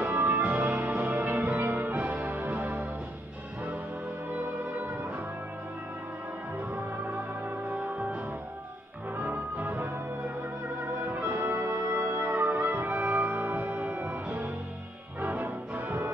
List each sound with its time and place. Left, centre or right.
0.1 s music: right
4.3 s music: right
7.1 s music: right
11.3 s music: right